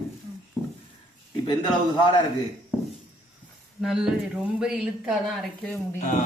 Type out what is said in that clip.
இப்போ எந்த அளவுக்கு ஹார்டாக இருக்குது? நல்ல ரொம்ப இழுத்தாதான் அரைக்கவே முடியும்.